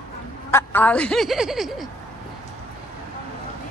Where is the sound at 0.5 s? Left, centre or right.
Centre.